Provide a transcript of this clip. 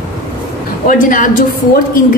और जनाब जो फोर्थ।